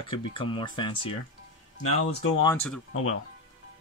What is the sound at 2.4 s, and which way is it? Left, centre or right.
Speech, centre.